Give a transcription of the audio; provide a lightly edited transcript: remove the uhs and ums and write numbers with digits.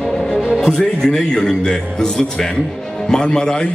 Kuzey-güney yönünde hızlı tren, Marmaray.